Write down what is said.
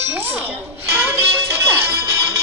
Wow, how did you do that?